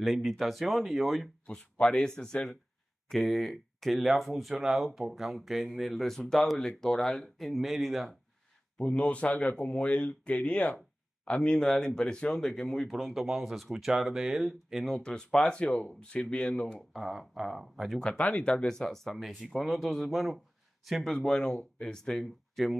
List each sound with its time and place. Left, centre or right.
0.0 s speech: centre
3.1 s speech: centre
8.7 s speech: left
9.6 s speech: centre
11.6 s speech: centre
12.9 s speech: centre
15.0 s speech: centre
16.9 s speech: centre
17.9 s speech: centre
18.2 s speech: left
18.7 s speech: centre
22.2 s speech: centre